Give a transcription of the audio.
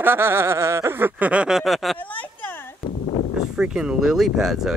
I like that. There's freaking lily pads out